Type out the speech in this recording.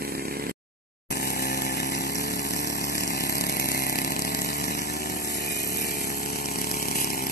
(no speech)